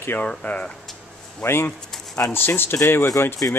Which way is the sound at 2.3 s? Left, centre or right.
Left.